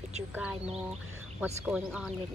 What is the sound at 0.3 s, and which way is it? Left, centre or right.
Speech, centre.